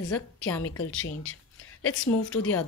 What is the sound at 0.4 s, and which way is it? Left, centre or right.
Speech, left.